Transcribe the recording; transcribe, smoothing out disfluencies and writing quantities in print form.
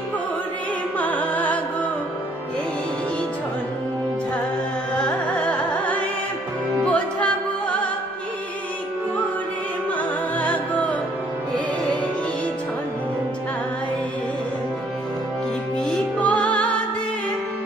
করে মাগো এই ঝঞ্ঝায়, বোঝাবো কি করে মাগো এই ঝঞ্ঝায়, কি বিপদে।